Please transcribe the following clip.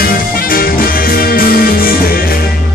Sé.